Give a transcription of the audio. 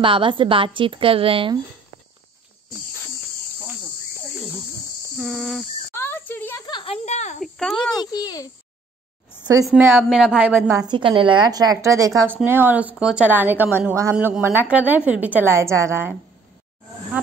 बाबा से बातचीत कर रहे हैं। चिड़िया का अंडा, ये देखिए। तो इसमें अब मेरा भाई बदमाशी करने लगा। ट्रैक्टर देखा उसने और उसको चलाने का मन हुआ। हम लोग मना कर रहे हैं फिर भी चलाया जा रहा है।